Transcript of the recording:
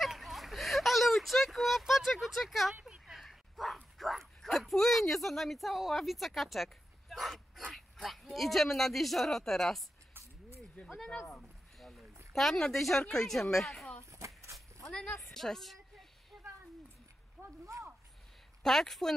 Ale uciekła, patrz jak ucieka. Płynie za nami cała ławica kaczek. Idziemy nad jezioro teraz. Nie idziemy tam dalej. Tam nad jeziorko idziemy. One nas Cześć. Pod most. Tak, wpłynę.